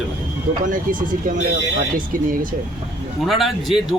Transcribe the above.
দোকানে কি CC camera hard disk কি নিয়ে গেছে? ওনারা যে।